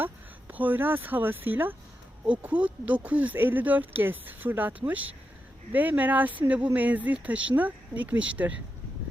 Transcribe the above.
Poyraz havasıyla oku 954 kez fırlatmış ve merasimle bu menzil taşını dikmiştir.